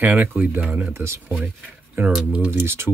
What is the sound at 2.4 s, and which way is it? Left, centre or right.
Speech, right.